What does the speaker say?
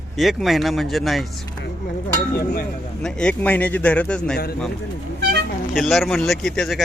एक महिना म्हणजे नाहीच. नाही, एक महिन्याची धरतच नाही मामा. खिल्लार म्हणलं की त्याचं.